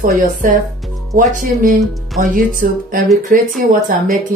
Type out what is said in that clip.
For yourself, watching me on YouTube and recreating what I'm making.